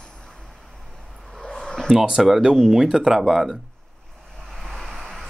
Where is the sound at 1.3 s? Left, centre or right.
Centre.